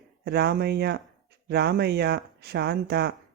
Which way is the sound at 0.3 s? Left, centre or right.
Right.